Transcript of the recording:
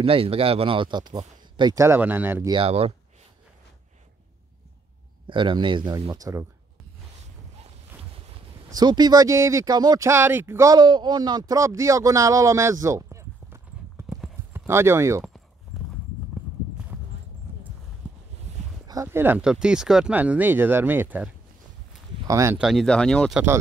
Nézd meg, el van altatva. Pedig tele van energiával. Öröm nézni, hogy mocorog. Szupi vagy Évike, a mocsári galó, onnan trap diagonál ala mezzo. Nagyon jó. Hát én nem tudom, 10 kört ment, 4000 méter. Ha ment annyi, de ha 8-at, az.